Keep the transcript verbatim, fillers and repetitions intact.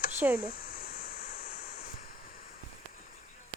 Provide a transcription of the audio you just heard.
Şöyle.